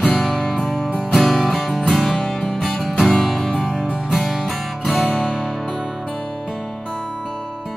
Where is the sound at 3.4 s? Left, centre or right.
Centre.